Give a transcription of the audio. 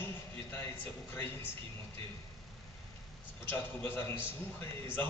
Вплітається український мотив. Спочатку базар не слухає і за.